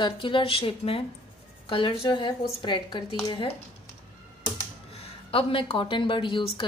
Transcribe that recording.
Circular shape में colour जो है वो स्प्रेड कर दिए है। अब मैं cotton bud use कर।